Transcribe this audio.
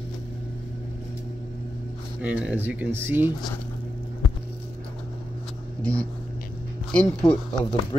And as you can see, the input of the